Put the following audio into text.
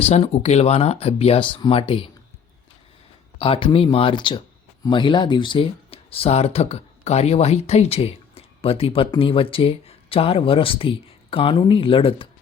ઉકેલવાના અભ્યાસ માટે. 8મી માર્ચ મહિલા દિવસે સાર્થક કાર્યવાહી થઈ છે. પતિ પત્ની વચ્ચે 4 વર્ષથી કાનૂની લડત.